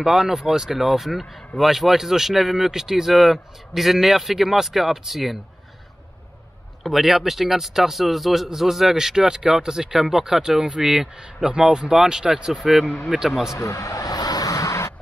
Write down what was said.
Bahnhof rausgelaufen, weil ich wollte so schnell wie möglich diese nervige Maske abziehen. Weil die hat mich den ganzen Tag so sehr gestört gehabt, dass ich keinen Bock hatte, irgendwie nochmal auf dem Bahnsteig zu filmen mit der Maske.